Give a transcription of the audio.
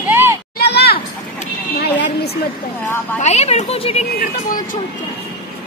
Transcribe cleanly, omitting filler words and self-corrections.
लगा भाई यार मिस मत कर भाई, ये बिल्कुल चीटिंग नहीं करता, बहुत अच्छा बच्चा है।